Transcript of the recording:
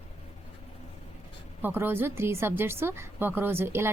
ఒకరోజు 3 సబ్జెక్ట్స్, ఒకరోజు ఇలా.